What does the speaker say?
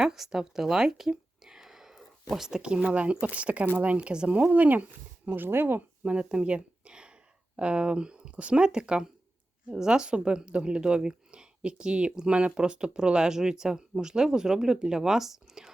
Ставте лайки. Ось таке маленьке замовлення. Можливо, в мене там є косметика, засоби доглядові, які в мене просто пролежуються. Можливо, зроблю для вас.